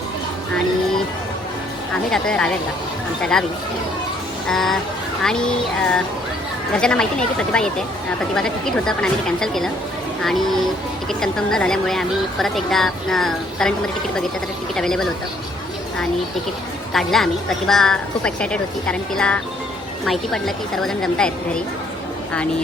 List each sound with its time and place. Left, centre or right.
2.0 s speech: centre
4.4 s speech: centre
11.1 s speech: centre
16.9 s speech: centre